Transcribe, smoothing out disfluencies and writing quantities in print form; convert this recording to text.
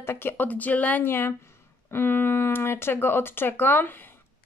Takie oddzielenie czego od czego.